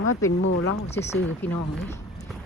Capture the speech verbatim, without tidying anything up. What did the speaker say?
มาเป็นหมู่เล่าซื่อๆพี่น้องเลย